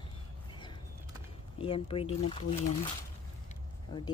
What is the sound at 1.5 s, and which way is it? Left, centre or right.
Speech, centre.